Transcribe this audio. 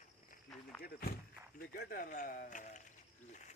இந்த கேட்டை.